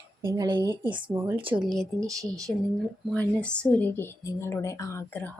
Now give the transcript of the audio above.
നിങ്ങൾ ഈ ഇസ്മുകൾ ചൊല്ലിയതിന് ശേഷം നിങ്ങൾ മനസ്സുരുകി നിങ്ങളുടെ ആഗ്രഹം.